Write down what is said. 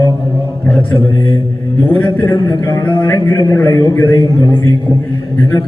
പടച്ചവനെ, ദൂരത്ത് നിന്ന് കാണാനെങ്കിലുമുള്ള യോഗ്യതയും തൗഫീഖും ഞങ്ങൾക്ക്.